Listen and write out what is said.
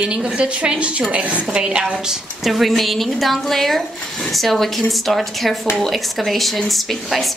Beginning of the trench to excavate out the remaining dung layer, so we can start careful excavations bit by